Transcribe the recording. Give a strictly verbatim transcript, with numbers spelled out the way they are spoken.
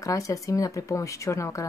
Красилась именно при помощи черного карандаша.